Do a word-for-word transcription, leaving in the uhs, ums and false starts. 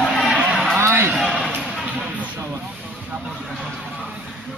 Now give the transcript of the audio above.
Aj!